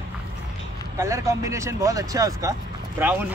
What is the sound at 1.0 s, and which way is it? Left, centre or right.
Speech, centre.